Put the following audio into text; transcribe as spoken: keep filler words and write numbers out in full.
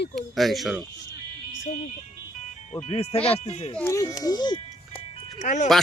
এই সরো। ও ব্রিজ থেকে আসতেছে।